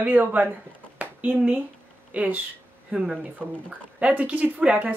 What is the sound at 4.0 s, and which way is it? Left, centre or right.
Speech, right.